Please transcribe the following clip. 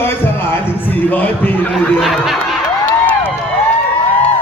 อยสลายถึง 400 ปีเลยทีเดียว